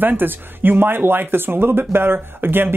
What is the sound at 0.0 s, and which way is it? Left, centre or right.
Speech, right.